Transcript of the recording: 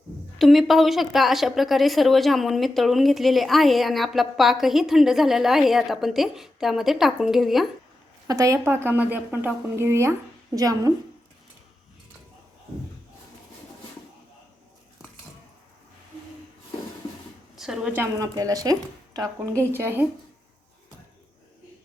तुम्ही पाहू शकता अशा प्रकारे सर्व जामून मी तळून घेतलेले आहे आणि आपला पाकही थंड झालेला आहे. आता आपण ते त्यामध्ये टाकून घेऊया. आता या पाकामध्ये आपण टाकून घेऊया जामून. सर्व जामून आपल्याला असे टाकून घ्यायचे आहे.